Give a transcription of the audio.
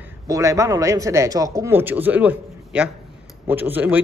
Bộ này bác nào lấy em sẽ để cho cũng 1,5 triệu luôn nhá. 1,5 triệu mới.